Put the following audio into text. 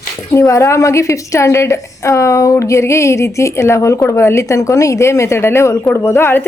ನೀವು ಆರಾಮಾಗಿ fifth standard ಹುಡುಗಿಯರಿಗೆ ಈ ರೀತಿ ಎಲ್ಲ ಹೊಲ್ಕೊಡ್ಬೋದು. ಅಲ್ಲಿ ತನಕ ಇದೇ ಮೆಥಡಲ್ಲೇ ಹೊಲ್ಕೊಡ್ಬೋದು. ಅಳತೆ.